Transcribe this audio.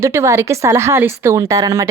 ఎదుటి వారికి సలహాలు ఇస్తూ ఉంటారనమాట.